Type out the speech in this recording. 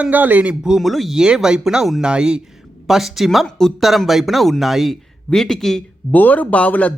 లేని భూములు ఏ వైపున ఉన్నాయి? పశ్చిమం, ఉత్తరం వైపున ఉన్నాయి. వీటికి బోరు బావుల.